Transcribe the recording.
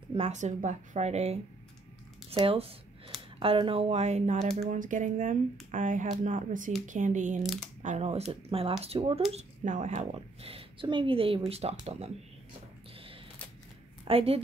Massive Black Friday sales. I don't know why not everyone's getting them. I have not received candy in, I don't know, is it my last two orders? Now I have one. So maybe they restocked on them. I did.